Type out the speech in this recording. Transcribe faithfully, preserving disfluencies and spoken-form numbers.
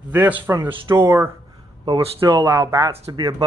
this from the store, but will still allow bats to be above.